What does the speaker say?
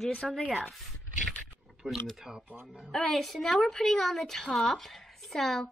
Do something else. We're putting the top on now. Alright, so now we're putting on the top. So.